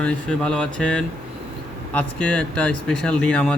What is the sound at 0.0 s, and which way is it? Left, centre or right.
Speech, centre.